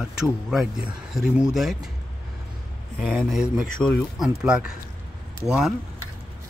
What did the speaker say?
Two right there. Remove that and make sure you unplug one.